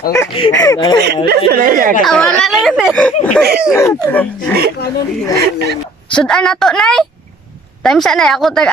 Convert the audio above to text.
Ah, wala na yun eh. Sudan na to, nay. Time sa nay ako tag.